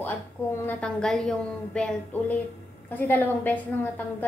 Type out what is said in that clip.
At kung natanggal yung belt ulit. Kasi dalawang beses nang natanggal.